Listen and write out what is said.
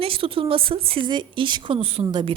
Güneş tutulması sizi iş konusunda bir